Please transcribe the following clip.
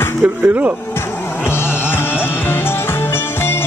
Iro.